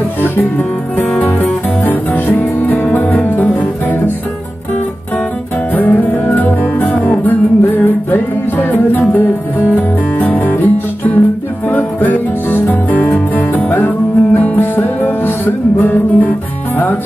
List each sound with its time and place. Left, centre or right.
0.2 s music: left
5.8 s music: left